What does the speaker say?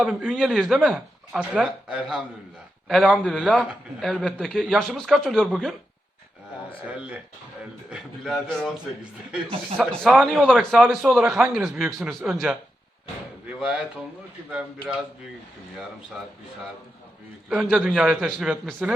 Abim Ünyeliyiz değil mi? Aslen. Elhamdülillah. Elhamdülillah. Elbette ki. Yaşımız kaç oluyor bugün? 50. 50. Birader 18'de. Sani olarak, salisi olarak hanginiz büyüksünüz önce? Rivayet olunur ki ben biraz büyüküm. Yarım saat, bir saat büyüküm. Önce dünyaya teşrif etmişsiniz.